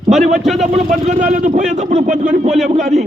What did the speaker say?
మరి వచ్చేటప్పుడు పట్టుకొని రాలేదు, పోయేటప్పుడు పట్టుకొని పోలేము. కానీ.